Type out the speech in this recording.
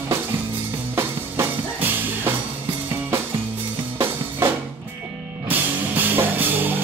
(no speech)